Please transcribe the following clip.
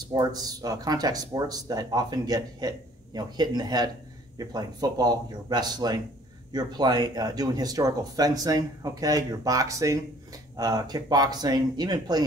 Sports, contact sports that often get hit, hit in the head. You're playing football, you're wrestling, you're playing, doing historical fencing, okay? You're boxing, kickboxing, even playing.